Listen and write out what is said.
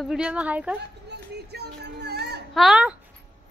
Video में हाय कर। हाँ।